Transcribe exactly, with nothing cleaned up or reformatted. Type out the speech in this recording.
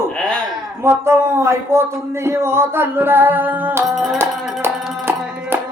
మొత్తం అయిపోతుంది ఓ తల్లుడా.